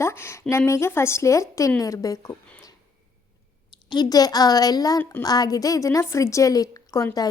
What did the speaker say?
ನಮಗೆ first layer ತಿನ್ನಿರಬೇಕು. ಇದೆ ಎಲ್ಲ ಆಗಿದೆ. ಇದನ್ನು ಫ್ರಿಜ್ಜಲ್ಲಿ ಇಟ್ಕೊತಾ.